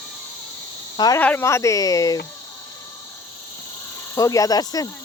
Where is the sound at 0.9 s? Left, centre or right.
Centre.